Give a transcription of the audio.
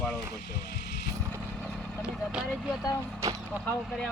પાડવો પડશે હવે. તમે જતા રહેજો અત્યારે બખાવો કર્યા.